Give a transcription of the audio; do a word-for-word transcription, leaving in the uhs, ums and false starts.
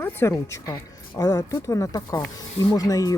Ця ручка, а тут вона така. І можна її.